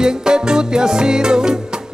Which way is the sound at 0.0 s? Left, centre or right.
Centre.